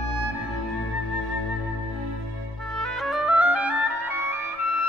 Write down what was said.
(no speech)